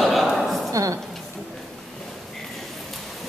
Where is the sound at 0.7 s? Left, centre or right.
Right.